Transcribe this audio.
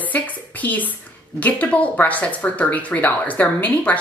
6-piece giftable brush sets for $33. They're mini brush